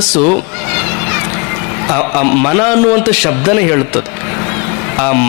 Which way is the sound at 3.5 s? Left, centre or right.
Centre.